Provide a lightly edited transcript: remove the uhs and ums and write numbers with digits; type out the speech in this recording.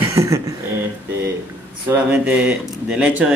Solamente del hecho de